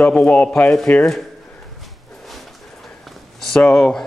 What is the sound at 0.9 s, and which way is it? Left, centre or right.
Speech, left.